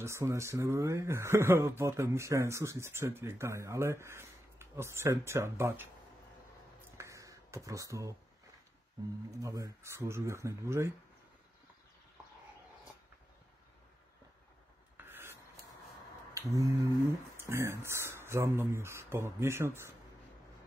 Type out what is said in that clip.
Słoneczne były, potem musiałem suszyć sprzęt i tak dalej, ale o sprzęt trzeba dbać. Po prostu, aby służył jak najdłużej. Więc za mną już ponad miesiąc.